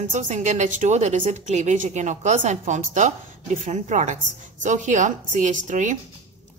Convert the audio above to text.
Of zinc and H2O, there is a cleavage again occurs and forms the different products. So here CH3.